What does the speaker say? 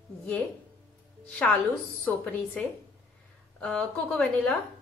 ये शालू सोपरी से cocoa vanilla.